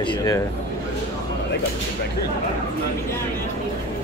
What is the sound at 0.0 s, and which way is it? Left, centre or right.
Speech, centre.